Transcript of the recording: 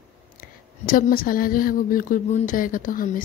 जब मसाला जो है वो बिल्कुल भुन जाएगा तो हम।